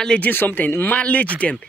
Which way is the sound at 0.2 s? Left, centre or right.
Left.